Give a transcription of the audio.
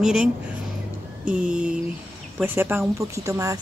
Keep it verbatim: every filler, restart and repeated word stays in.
Miren y pues sepan un poquito más.